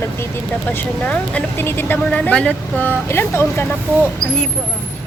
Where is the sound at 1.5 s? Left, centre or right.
Left.